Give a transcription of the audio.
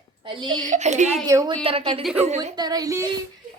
ಅಲ್ಲಿ. ಅಲ್ಲಿ ದೆವ್ವದ್ ತರ ಕಾಣಿಸ್ತಾ ದೆವ್ವದ್ ತರ ಇಲ್ಲಿ.